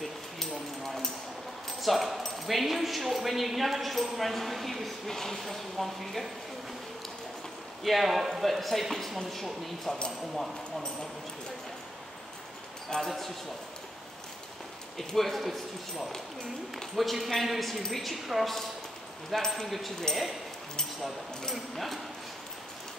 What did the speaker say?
Feel on the reins. So, when you know how to shorten reins quickly with reaching across with one finger? Yeah, well, but say if you just want to shorten the inside one, or one of them, what would you do? That's too slow. It works, but it's too slow. What you can do is you reach across with that finger to there, and you slide that one down. Yeah?